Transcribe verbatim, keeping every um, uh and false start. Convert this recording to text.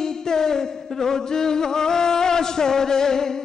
রোজ হাসরে।